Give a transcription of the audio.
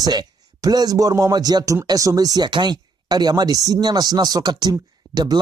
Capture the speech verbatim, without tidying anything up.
Sɛ players board ma ɔmagye atom ɛsɛ ɔmɛsi akan ɛde ama the senior national soccer team, the.